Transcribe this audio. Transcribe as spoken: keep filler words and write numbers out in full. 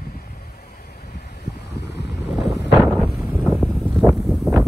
(no speech)